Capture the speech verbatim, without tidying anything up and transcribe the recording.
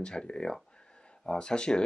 자리예요. 아, 사실.